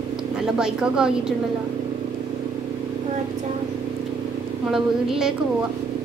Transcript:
നല്ല ബൈക്കൊക്കെ വാങ്ങിയിട്ടുണ്ടല്ലോ. നമ്മളെ വീട്ടിലേക്ക് പോവാം.